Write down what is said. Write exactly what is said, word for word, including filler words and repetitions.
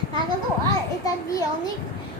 লাগালো। আর এটা দিয়ে অনেক।